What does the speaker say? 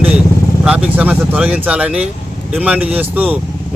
Traffic సమస్య తొలగించాలని demand చేస్తూ.